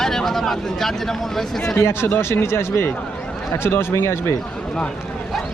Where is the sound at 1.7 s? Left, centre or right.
Left.